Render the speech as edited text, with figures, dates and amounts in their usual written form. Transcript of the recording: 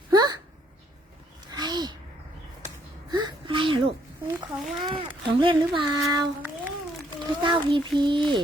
ฮะ อะไร ฮะอะไรอะลูก ของว่า ของเล่นหรือเปล่า ของเล่น พี่เต้าพีพี